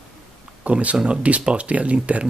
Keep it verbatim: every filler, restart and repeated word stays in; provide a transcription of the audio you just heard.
come sono disposti all'interno.